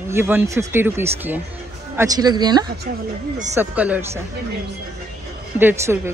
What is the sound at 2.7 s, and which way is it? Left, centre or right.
Speech, right.